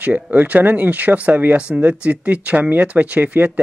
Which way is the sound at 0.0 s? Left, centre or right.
Right.